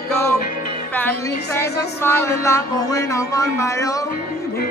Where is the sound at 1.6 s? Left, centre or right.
Centre.